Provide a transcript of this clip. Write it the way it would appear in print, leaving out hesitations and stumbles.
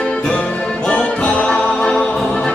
De mon.